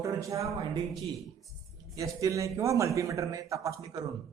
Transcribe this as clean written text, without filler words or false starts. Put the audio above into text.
मोटरच्या वाइंडिंगची STLने किंवा मल्टीमीटरने तपासणी करून.